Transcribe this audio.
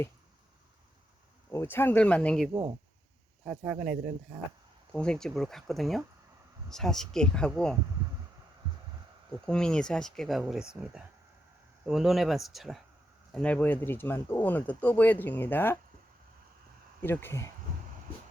창들만 남기고 다 작은 애들은 다 동생 집으로 갔거든요. 40개 가고 또 국민이 40개 가고 그랬습니다. 이거 논에반스처럼 맨날 보여드리지만 또 오늘도 또 보여드립니다. 이렇게.